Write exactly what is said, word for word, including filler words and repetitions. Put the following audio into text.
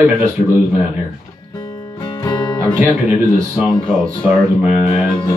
Hey, Mister Bluesman here. I'm attempting to do this song called Stars in My Eyes.